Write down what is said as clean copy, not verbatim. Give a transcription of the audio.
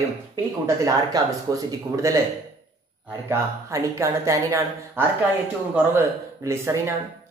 ഈ കൂട്ടത്തിൽ ആർക്കാ വിസ്കോസിറ്റി കൂടുതൽ? ആർക്കാ? ഹണിക്കാണ്, ടാനിനാണ്. ആർക്കാ ഏറ്റവും കുറവ്? ഗ്ലിസറിനാണ്.